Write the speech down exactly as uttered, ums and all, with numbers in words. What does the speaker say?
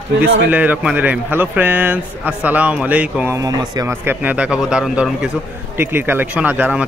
বিসমিল্লাহির রহমানির রহিম। Hello friends, আসসালামু আলাইকুম। আমি মোহাম্মদ সিয়াম। আজকে আপনাদের দেখাবো দারুণ দারুণ কিছু টিকলি কালেকশন। আর যারা আমার